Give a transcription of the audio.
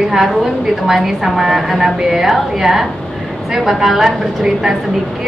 Harun ditemani sama Anabel ya. Saya bakalan bercerita sedikit.